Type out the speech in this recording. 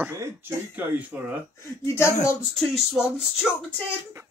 Paid 2 keys for her. Your dad wants two swans chucked in.